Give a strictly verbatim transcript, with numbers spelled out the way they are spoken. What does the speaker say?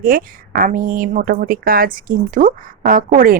আমি মোটামুটি কাজ কিন্তু করে।